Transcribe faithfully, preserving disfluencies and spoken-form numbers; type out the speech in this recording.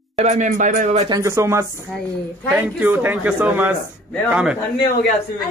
Bye bye ma'am, bye bye bye bye, thank you so much, thank you, thank you so much. काम है। धन्य हो गया आपसे।